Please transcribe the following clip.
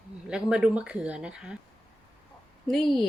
แล้วก็มาดูมะเขือนะคะ นี่